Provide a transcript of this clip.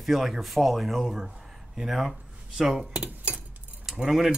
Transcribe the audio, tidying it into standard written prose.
Feel like you're falling over, you know? So what I'm going to